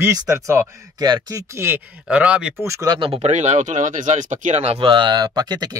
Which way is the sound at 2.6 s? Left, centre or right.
Right.